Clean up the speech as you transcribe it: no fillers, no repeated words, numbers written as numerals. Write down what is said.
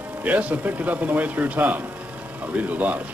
Yes, I picked it up on the way through town. I'll read it aloud.